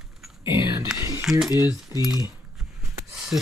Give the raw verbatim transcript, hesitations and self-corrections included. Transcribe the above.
And here is the system.